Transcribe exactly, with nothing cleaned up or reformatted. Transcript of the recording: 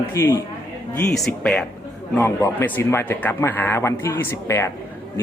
ที่ ยี่สิบแปดน้องบอกแม่สินว่าจะกลับมาหาวันที่ ยี่สิบแปด